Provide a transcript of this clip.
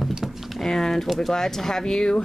And we'll be glad to have you.